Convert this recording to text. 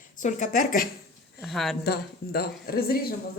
Солька перка. Гарно. Да. Розріжемо.